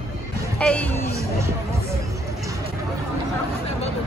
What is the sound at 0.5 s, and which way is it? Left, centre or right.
Speech, centre.